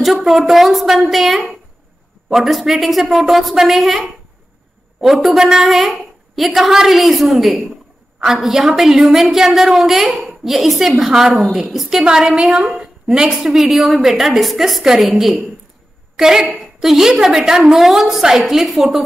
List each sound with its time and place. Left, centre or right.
0.0 s a woman's voice: centre
12.8 s a sound: centre
13.5 s a woman's voice: centre